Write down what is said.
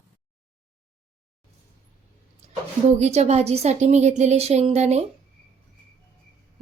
भोगीच्या भाजीसाठी मी घेतलेले शेंगदाणे.